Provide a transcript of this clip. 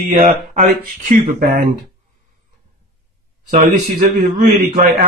The Alex Cuba Band. So this is a really great